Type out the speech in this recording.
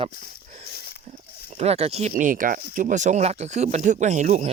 แล้วก็คลิปนี้ก็จุดประสงค์หลักก็คือบันทึกไว้ให้ลูกให้